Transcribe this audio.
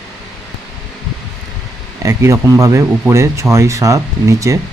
একই রকমভাবে উপরে 6 7, নিচে।